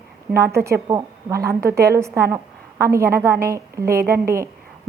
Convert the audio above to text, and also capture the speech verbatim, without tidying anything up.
నాతో చెప్పు, వాళ్ళంతా తేలుస్తాను అని అనగానే, లేదండి.